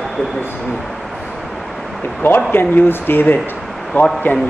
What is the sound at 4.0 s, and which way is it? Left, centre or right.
Speech, left.